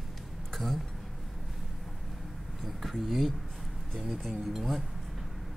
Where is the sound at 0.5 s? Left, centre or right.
Centre.